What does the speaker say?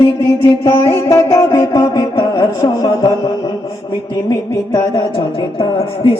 দিকে যে তাই তাকাবে পাবে তার সমাধান। মিটি মিটি তারা জ্বলে তার।